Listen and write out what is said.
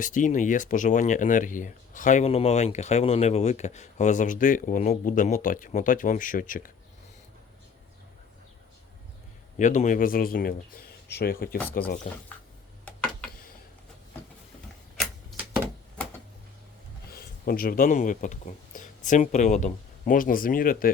Постійно є споживання енергії. Хай воно маленьке, хай воно невелике, але завжди воно буде мотать вам счётчик. Я думаю, ви зрозуміли, що я хотів сказати. Отже, в даному випадку цим приладом можна заміряти.